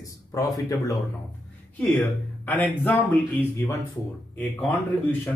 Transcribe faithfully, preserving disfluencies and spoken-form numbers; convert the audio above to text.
Profitable or not. Here, an example is given for a contribution.